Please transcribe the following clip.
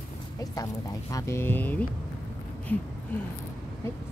はい、侍食べり。はい。